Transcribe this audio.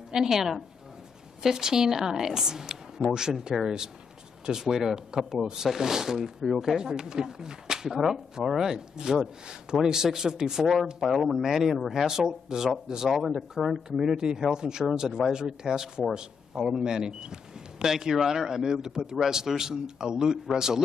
And Hannah. 15 ayes. Motion carries. Just wait a couple of seconds. So you okay? You caught up? All right, good. 2654 by Alderman Manny and Verhasselt, dissolving the current Community Health Insurance Advisory Task Force. Alderman Manny. Thank you, Your Honor. I move to put the resolution.